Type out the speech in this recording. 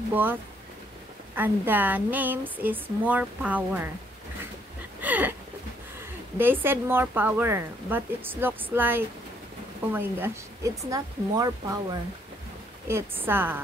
Bought, and the names is More Power. They said more power, but it looks like, oh my gosh, it's not more power. It's